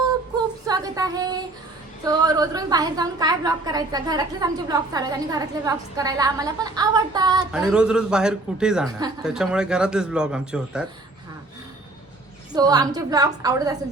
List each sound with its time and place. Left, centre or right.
0.7 s a sound: centre
2.0 s a woman's voice: centre
12.5 s a woman's voice: centre